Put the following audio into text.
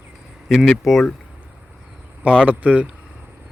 ഇന്നിപ്പോൾ പാടത്ത്.